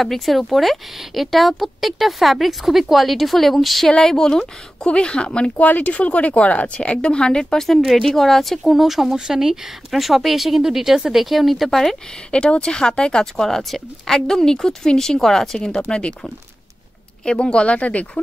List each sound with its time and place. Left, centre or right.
0.0 s speech: centre
3.9 s speech: centre
5.6 s speech: left; by 7.6 s centre
7.8 s speech: centre
12.3 s speech: left
13.4 s speech: centre
15.9 s speech: left
17.2 s speech: left